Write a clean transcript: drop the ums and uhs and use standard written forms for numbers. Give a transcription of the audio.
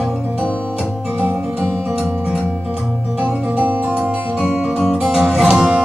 (no speech)